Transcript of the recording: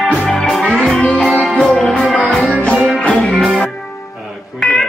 Keep me going in my engine clean. Can we get a